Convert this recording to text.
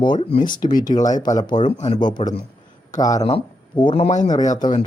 Missed ബീറ്റുകളായി പലപ്പോഴും അനുഭവപ്പെടുന്നു. കാരണം പൂർണ്ണമായി നിറയാത്ത.